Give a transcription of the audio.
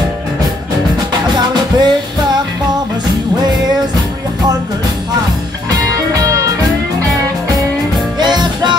I got a big fat mama, she weighs 300 pounds. Yes,